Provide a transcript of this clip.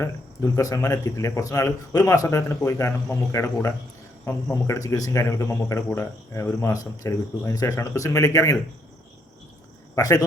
ദുൽഖർ സൽമാൻ എത്തിയിട്ടില്ല. കുറച്ച് നാൾ, ഒരു മാസം അദ്ദേഹത്തിന് പോയി. കാരണം മമ്മൂക്കയുടെ കൂടെ, മമ്മൂക്കയുടെ ചികിത്സയും കാര്യങ്ങളൊക്കെ മമ്മൂക്കയുടെ കൂടെ ഒരു മാസം ചെലവിട്ടു. അതിനുശേഷമാണ് ഇപ്പോൾ സിനിമയിലേക്ക് ഇറങ്ങിയത്. പക്ഷേ.